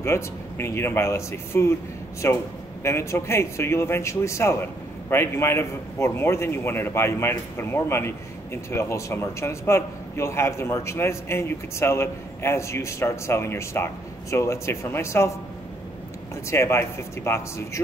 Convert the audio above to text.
Goods, meaning you don't buy, let's say, food, so then it's okay. So you'll eventually sell it, right? You might have bought more than you wanted to buy. You might have put more money into the wholesale merchandise, but you'll have the merchandise and you could sell it as you start selling your stock. So let's say for myself, let's say I buy 50 boxes of jewelry.